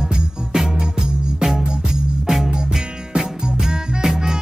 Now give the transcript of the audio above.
(no speech)